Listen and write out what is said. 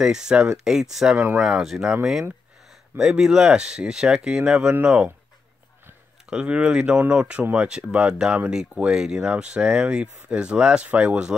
Say 7, 8, 7 rounds, you know what I mean? Maybe less. You check it, you never know. Because we really don't know too much about Dominique Wade, you know what I'm saying? His last fight was